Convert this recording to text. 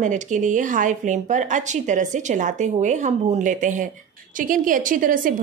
Minute के लिए high flame पर अच्छी तरह से चलाते हुए हम भून लेते हैं। चिकन की अच्छी तरह से।